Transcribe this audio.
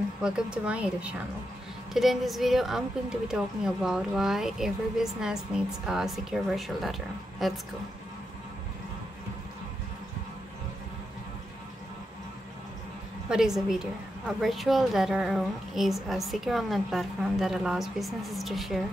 Welcome to my YouTube channel. Today in this video, I'm going to be talking about why every business needs a secure virtual data room. Let's go. What is a VDR? A virtual data room is a secure online platform that allows businesses to share